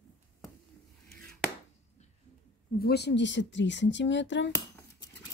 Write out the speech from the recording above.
83 сантиметра.